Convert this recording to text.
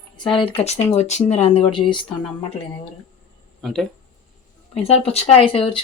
ఈసారి అయితే ఖచ్చితంగా వచ్చింది రాంది కూడా చూపిస్తాం, నమ్మట్లేదు ఎవరు. అంటే పోయినసారి పుచ్చకాయ ఎవరు.